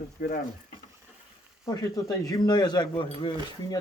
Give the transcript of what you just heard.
Otwieramy. To się tutaj zimno jest, jakby świnie.